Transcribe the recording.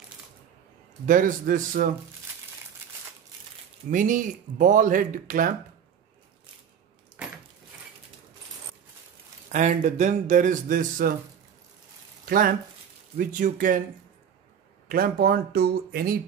There is this mini ball head clamp, and then there is this clamp which you can clamp on to any